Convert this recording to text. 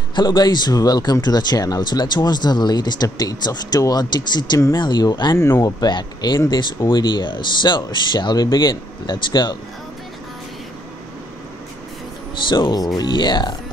Hello guys, welcome to the channel. So let's watch the latest updates of Toa, Dixie D'Amelio and Noah Beck in this video. So shall we begin? Let's go. So yeah,